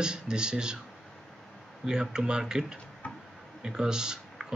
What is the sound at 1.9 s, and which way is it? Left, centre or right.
Speech, centre.